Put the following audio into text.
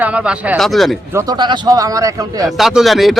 আমার বাসায় আছে। তা তো জানি। যত টাকা সব আমার অ্যাকাউন্টে আছে। তা তো জানি এটা।